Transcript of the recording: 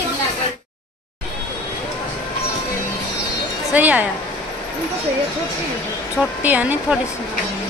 सही आया, छोटी है नहीं थोड़ी सी।